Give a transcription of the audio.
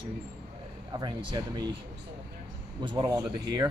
Everything he said to me was what I wanted to hear.